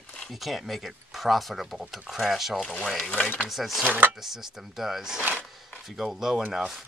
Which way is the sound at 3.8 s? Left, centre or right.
Right.